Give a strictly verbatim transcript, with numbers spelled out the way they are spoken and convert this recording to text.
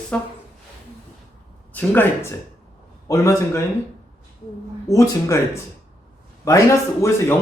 했어? 증가했지. 얼마 증가했니? 오 증가했지. 마이너스 오에서 영.